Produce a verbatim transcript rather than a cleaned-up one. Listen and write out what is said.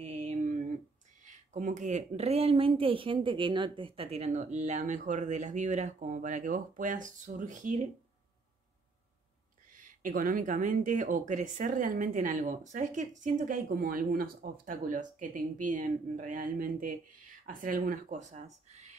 Eh, como que realmente hay gente que no te está tirando la mejor de las vibras como para que vos puedas surgir económicamente o crecer realmente en algo. ¿Sabes qué? Siento que hay como algunos obstáculos que te impiden realmente hacer algunas cosas.